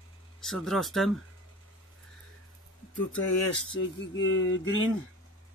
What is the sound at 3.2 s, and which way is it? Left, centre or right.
Speech, left.